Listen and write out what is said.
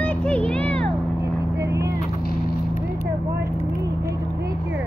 It to you. And she said, Anna, Rita, watch me. Take a picture.